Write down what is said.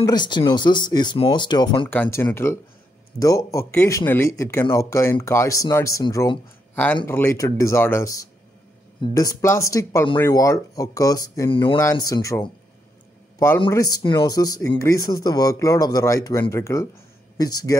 Pulmonary stenosis is most often congenital, though occasionally it can occur in carcinoid syndrome and related disorders. Dysplastic pulmonary valve occurs in Noonan syndrome. Pulmonary stenosis increases the workload of the right ventricle, which